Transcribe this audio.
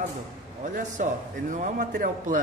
Olha só, ele não é um material plano.